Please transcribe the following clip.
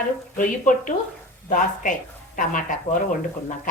రొయ్యి పొట్టు దోసకాయ టమాటా కూర వండుకున్నాం.